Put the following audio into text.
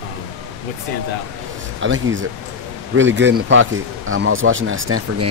What stands out? I think he's really good in the pocket. I was watching that Stanford game.